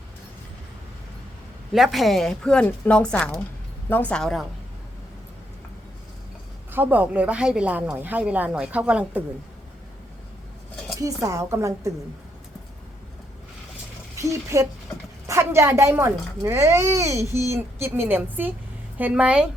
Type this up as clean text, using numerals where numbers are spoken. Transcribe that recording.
และแผ่เพื่อนน้องสาว น้องสาวเรา เขาบอกเลยว่าให้เวลาหน่อย ให้เวลาหน่อยเขากำลังตื่น พี่สาวกำลังตื่น พี่เพชรธัญญาไดมอนด์เฮ้ย he give me name สิเห็นไหม